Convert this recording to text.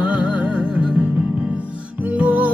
Ngo.